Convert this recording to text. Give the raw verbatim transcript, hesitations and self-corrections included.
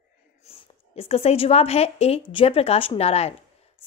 इसका सही जवाब है ए जयप्रकाश नारायण।